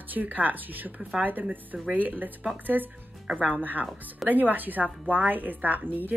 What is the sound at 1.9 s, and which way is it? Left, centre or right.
Speech, right.